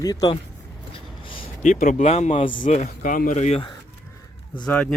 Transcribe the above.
Віто. І проблема з камерою заднього.